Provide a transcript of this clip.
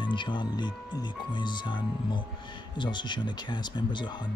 And John Leguizamo is also shown the cast members of Hot.